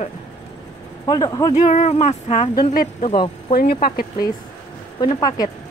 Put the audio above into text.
Hold your mask, ha? Don't let it go. Put in your pocket, please. Put in your pocket.